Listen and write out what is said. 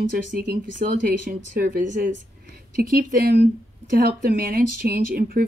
Are seeking facilitation services to help them manage change, improve.